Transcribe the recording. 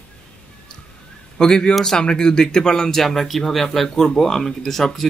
Okay viewers, আমরা কিন্তু দেখতে পারলাম যে আমরা কিভাবে অ্যাপ্লাই করব। আমি কিন্তু সবকিছু।